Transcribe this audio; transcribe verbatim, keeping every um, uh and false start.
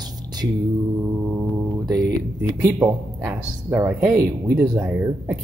To the, the people asked, they're like, hey, we desire a